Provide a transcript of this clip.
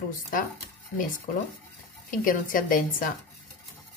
Frusta, mescolo finché non si addensa.